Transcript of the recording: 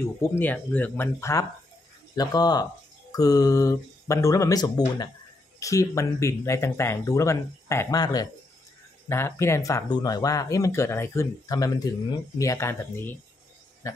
อยู่ปุ๊บเนี่ยเหงือกมันพับ แล้วก็คือมันดูแล้วมันไม่สมบูรณ์อ่ะ ครีบมันบิ่นอะไรต่างๆ ดูแล้วมันแปลกมากเลย นะฮะพี่แนนฝากดูหน่อยว่าเอ๊ะมันเกิดอะไรขึ้นทำไมมันถึงมีอาการแบบนี้ นะ